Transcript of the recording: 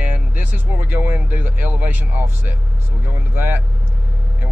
And this is where we go in and do the elevation offset. So we go into that, and